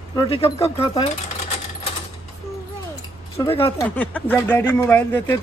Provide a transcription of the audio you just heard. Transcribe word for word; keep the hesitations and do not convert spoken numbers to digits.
रोटी कब कब खाता है? सुबह। सुबह खाता है। जब डैडी मोबाइल देते।